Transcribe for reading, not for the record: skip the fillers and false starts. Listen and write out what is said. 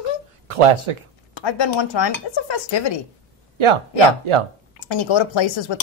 Classic. I've been one time. It's a festivity. Yeah. And you go to places with